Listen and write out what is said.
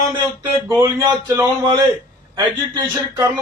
دے اتے گولیاں چلاؤن والے، ایجیٹیشن کرن۔